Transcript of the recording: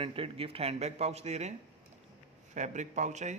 Printed gift handbag pouch दे रहे हैं, fabric pouch है।